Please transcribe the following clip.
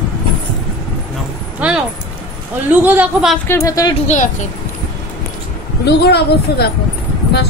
হ্যাঁ, লুগো দেখো বাস্কের ভেতরে ঢুকে গেছে। লুগোর অবস্থা দেখো।